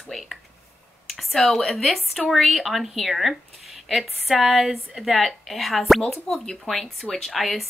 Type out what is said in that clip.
Wake. So this story on here, it says that it has multiple viewpoints, which I